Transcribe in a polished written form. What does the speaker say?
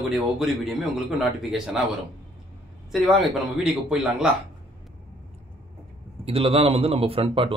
ஒவ்வொரு வீடியோவுமே உங்களுக்கு நோட்டிஃபிகேஷனாக வரும். சரி வாங்க, இப்போ நம்ம வீடியோக்கு போயிடலாங்களா? இதில் தான் நம்ம ஃப்ரண்ட் பார்ட்.